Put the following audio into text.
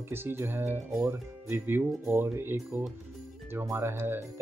किसी जो है और रिव्यू और एक जो हमारा है।